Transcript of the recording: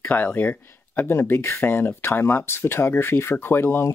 Kyle here. I've been a big fan of time-lapse photography for quite a long